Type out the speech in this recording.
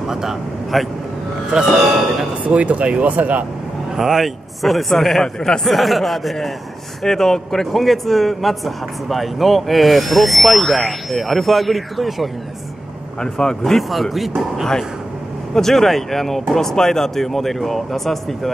またはい、プラスアルファでなんかすごいとかいう噂が。はい、そうですね。プラスアルファで、これ今月末発売の、プロスパイダー、アルファグリップという商品です。アルファグリップ。グリップ。はい。従来プロスパイダーというモデルを出させていただ